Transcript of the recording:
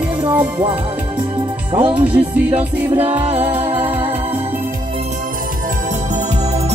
En moi quand je suis dans ses bras.